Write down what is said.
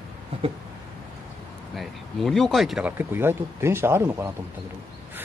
ね、盛岡駅だから結構意外と電車あるのかなと思ったけど。